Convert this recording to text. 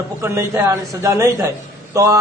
ધરપકડ નહીં થાય, આની સજા નહીં થાય તો.